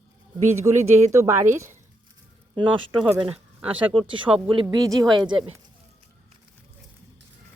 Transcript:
বীজগুলি যেহেতু বাড়ির, নষ্ট হবে না, আশা করছি সবগুলি বীজই হয়ে যাবে।